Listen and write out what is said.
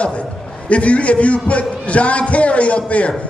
Of it. If you put John Kerry up there,